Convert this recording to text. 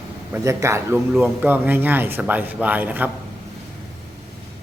บรรยากาศรวมๆก็ง่ายๆ สบายๆนะครับ